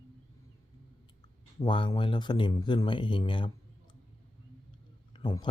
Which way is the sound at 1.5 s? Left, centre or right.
Centre.